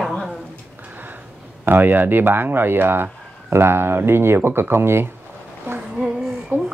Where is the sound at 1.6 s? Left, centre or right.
Right.